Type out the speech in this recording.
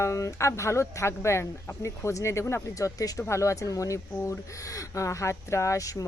আর ভালো থাকবেন, আপনি খোঁজ নিয়ে দেখুন, আপনি যথেষ্ট ভালো আছেন। মণিপুর, হাতরাস,